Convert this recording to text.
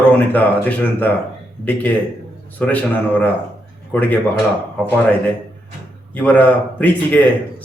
ಗೌರವಾನ್ವಿತ ಅಧ್ಯಕ್ಷರಾದಂಥ DK ಸುರೇಶಣ್ಣನವರ ಕೊಡುಗೆ ಬಹಳ ಅಪಾರ ಇದೆ. ಇವರ ಪ್ರೀತಿಗೆ.